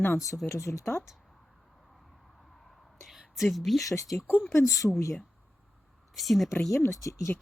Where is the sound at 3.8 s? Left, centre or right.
Left.